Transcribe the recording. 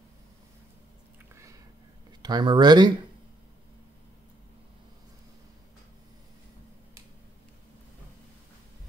Timer ready?